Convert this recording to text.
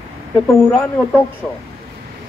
Και το ουράνιο τόξο.